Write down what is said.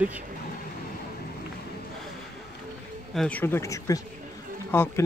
Evet, şurada küçük bir halk.